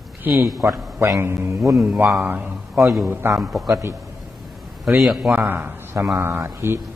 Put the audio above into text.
ที่กวัดแกว่งวุ่นวายก็อยู่ตามปกติ เรียกว่าสมาธิ